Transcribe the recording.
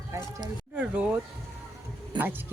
রোদ আজকে।